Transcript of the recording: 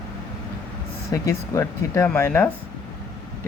Sec square theta minus.